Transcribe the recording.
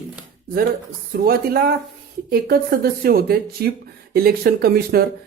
जर सुरुवातीला एकच सदस्य होते, chief election commissioner.